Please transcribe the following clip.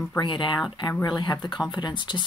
Bring it out and really have the confidence to